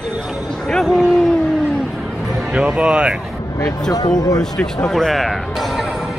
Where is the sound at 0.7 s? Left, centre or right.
Centre.